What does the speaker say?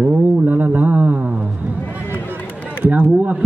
ओ ला ला ला, क्या हुआ?